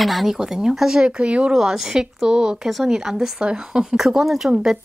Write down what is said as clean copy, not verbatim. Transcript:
아니거든요. 사실 그 이후로 아직도 개선이 안 됐어요. 그거는 좀